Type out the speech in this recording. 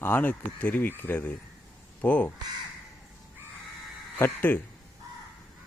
ஆணுக்கு தெரிவிக்கிறது. போ, கட்டு.